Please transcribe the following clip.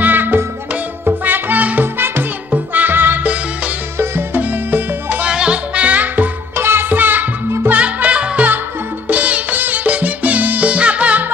Geuning pageuh kacintaan. Nu kolot mah biasa dipapahokeun. Abang.